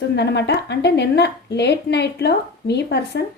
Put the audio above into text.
అనమాట. అంటే నిన్న లేట్ నైట్లో మీ పర్సన్.